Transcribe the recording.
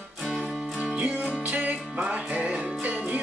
You take my hand and you.